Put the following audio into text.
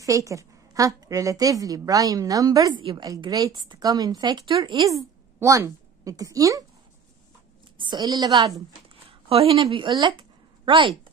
فاكر ها relatively prime numbers، يبقى ال greatest common factor is 1. متفقين؟ السؤال اللي بعده هو هنا بيقولك write.